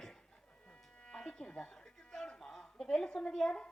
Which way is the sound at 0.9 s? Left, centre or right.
Centre.